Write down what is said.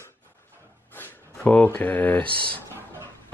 Focus.